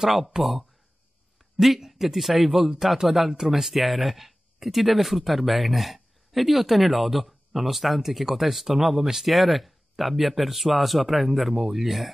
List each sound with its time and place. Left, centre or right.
0.4 s speech: centre
3.3 s speech: centre
3.6 s speech: centre